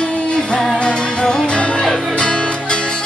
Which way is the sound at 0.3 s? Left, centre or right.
Left.